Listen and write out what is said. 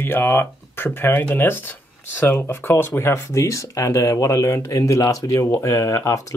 We are preparing the nest. So of course we have these, and what I learned in the last video after